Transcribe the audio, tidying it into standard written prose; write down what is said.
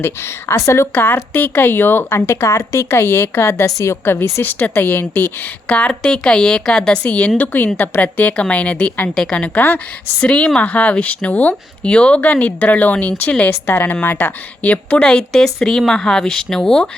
అసలు కార్తీక ఏకాదశి యొక్క విశిష్టత ఏంటి, కార్తీక ఏకాదశి ఎందుకు ఇంత ప్రత్యేకమైనది అంటే కనుక శ్రీ మహావిష్ణువు యోగ నిద్రలో నుంచి లేస్తారనమాట. ఎప్పుడైతే శ్రీ మహావిష్ణువు